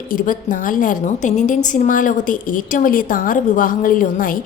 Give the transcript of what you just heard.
24-നായിരുന്നു തെന്നിന്ത്യൻ സിനിമാ ലോകത്തെ ഏറ്റവും വലിയ താരവിവാഹങ്ങളിലൊന്നായി.